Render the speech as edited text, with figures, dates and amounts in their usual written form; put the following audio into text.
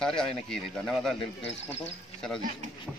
ఆయనకి ధన్యవాదాలు తెలియజేసుకుంటూ సెలవు తీసుకుంటున్నాను.